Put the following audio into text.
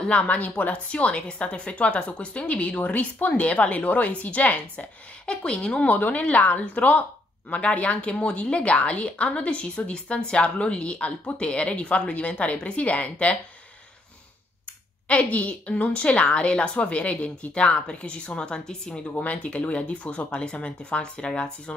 La manipolazione che è stata effettuata su questo individuo rispondeva alle loro esigenze e quindi in un modo o nell'altro, magari anche in modi illegali, hanno deciso di stanziarlo lì al potere, di farlo diventare presidente e di non celare la sua vera identità, perché ci sono tantissimi documenti che lui ha diffuso palesemente falsi, ragazzi. Sono